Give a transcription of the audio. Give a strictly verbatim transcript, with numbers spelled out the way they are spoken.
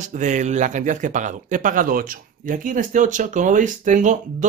De la cantidad que he pagado. He pagado ocho. Y aquí en este ocho, como veis, tengo dos.